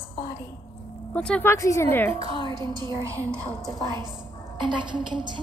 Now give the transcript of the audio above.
Body. Funtime Foxy's in there. Put the card into your handheld device, and I can continue.